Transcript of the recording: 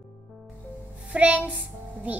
Friends, we